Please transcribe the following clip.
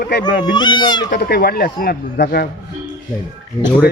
काही बिंदू नियमावलीत आता काही वाढले असेल ना जागा? नाही, एवढे.